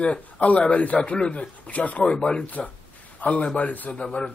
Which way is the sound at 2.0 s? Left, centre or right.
Left.